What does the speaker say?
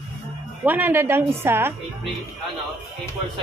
100 ang isa. A3, ano, A4.